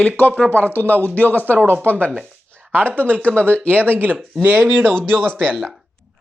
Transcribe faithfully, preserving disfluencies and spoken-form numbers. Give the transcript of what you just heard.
Helicopter പറത്തുന്ന ഉദ്യോഗസ്ഥരോടൊപ്പം തന്നെ അടുത്ത് നിൽക്കുന്നത് ഏതെങ്കിലും നേവിയുടെ ഉദ്യോഗസ്ഥയല്ല.